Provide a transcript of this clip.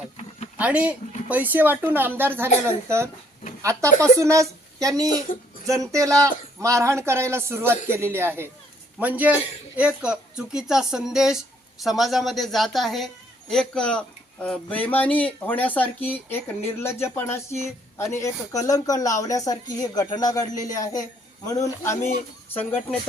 आणि पैसे वाटून आमदार झाल्यानंतर आतापासूनच त्यांनी जनतेला मारहाण करायला सुरुवात केलेली आहे. म्हणजे एक चुकीचा संदेश समाजामध्ये जात आहे. एक बेमानी होण्यासारखी, एक निर्लज्जपणाची आणि एक कलंक लावण्यासारखी ही घटना घडलेली आहे. म्हणून आम्ही संघटने.